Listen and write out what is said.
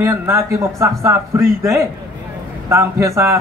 មានណាគេមកផ្សះផ្សា free ទេតាមភាសា។